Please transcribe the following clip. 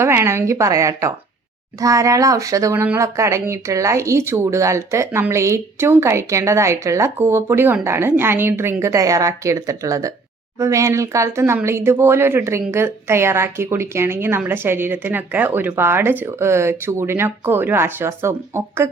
വേണമെങ്കിൽ പറയാട്ടോ. ധാരാളം ഔഷധ ഗുണങ്ങളൊക്കെ അടങ്ങിയിട്ടുള്ള ഈ ചൂടുകാലത്ത് നമ്മൾ ഏറ്റവും കഴിക്കേണ്ടതായിട്ടുള്ള കൂവപ്പൊടി കൊണ്ടാണ് ഞാൻ ഈ ഡ്രിങ്ക് തയ്യാറാക്കിയെടുത്തിട്ടുള്ളത്. അപ്പോൾ വേനൽക്കാലത്ത് നമ്മൾ ഇതുപോലൊരു ഡ്രിങ്ക് തയ്യാറാക്കി കുടിക്കുകയാണെങ്കിൽ നമ്മുടെ ശരീരത്തിനൊക്കെ ഒരുപാട് ചൂടിനൊക്കെ ഒരു ആശ്വാസവും ഒക്കെ.